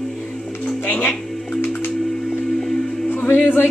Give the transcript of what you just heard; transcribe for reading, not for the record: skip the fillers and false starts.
Dang it. Over here is like.